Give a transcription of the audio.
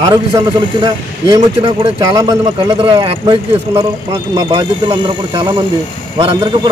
ఆరోగ్య సమస్యలు వచ్చినా ఏమొచ్చినా కూడా చాలామంది మా కళ్ళ ఆత్మహత్య చేసుకున్నారు. మా బాధ్యతలు అందరూ కూడా చాలామంది వారందరికీ కూడా.